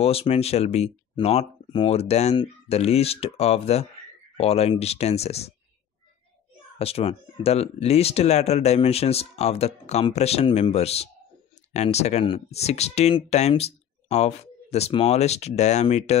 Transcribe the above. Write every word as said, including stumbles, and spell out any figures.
Reinforcement shall be not more than the least of the following distances. First one, the least lateral dimensions of the compression members, and second, sixteen times of the smallest diameter.